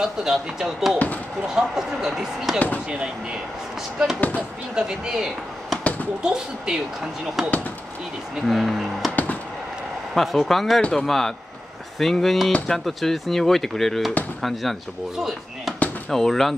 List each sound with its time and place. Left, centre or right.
0.0 s speech: centre
0.9 s speech: left
1.5 s speech: centre
4.2 s speech: left
4.7 s speech: centre
8.4 s speech: centre
9.1 s music: left
10.1 s speech: centre